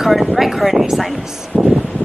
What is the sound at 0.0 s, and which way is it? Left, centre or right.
Speech, centre.